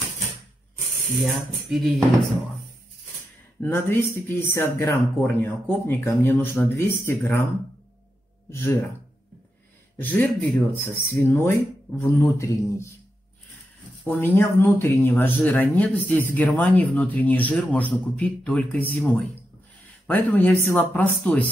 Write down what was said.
я перерезала. На 250 грамм корня окопника мне нужно 200 грамм жира. Жир берется свиной внутренний. У меня внутреннего жира нет. Здесь в Германии внутренний жир можно купить только зимой. Поэтому я взяла простой.